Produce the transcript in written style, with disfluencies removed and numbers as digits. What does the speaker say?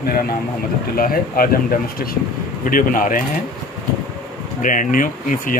मेरा नाम मोहम्मद अब्दुल्ला है। आज हम डेमोन्स्ट्रेशन वीडियो बना रहे हैं ब्रांड न्यू।